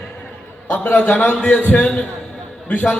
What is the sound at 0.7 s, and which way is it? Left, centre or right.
Speech, left.